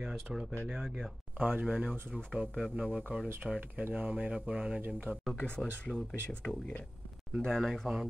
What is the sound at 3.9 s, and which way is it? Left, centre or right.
Speech, right.